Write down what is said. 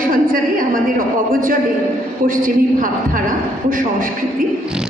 সঞ্চারে আমাদের অগোচরে পশ্চিমী ভাবধারা ও সংস্কৃতি।